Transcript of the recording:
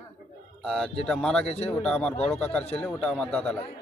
আর যেটা মারা গেছে ওটা আমার বড় কাকার ছেলে, ওটা আমার দাদা লাগে।